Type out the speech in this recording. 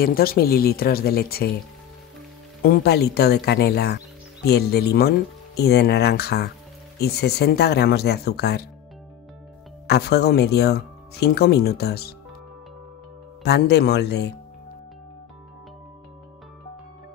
200 mililitros de leche, un palito de canela, piel de limón y de naranja y 60 gramos de azúcar. A fuego medio, 5 minutos. Pan de molde.